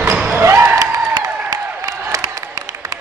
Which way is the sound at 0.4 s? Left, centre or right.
Right.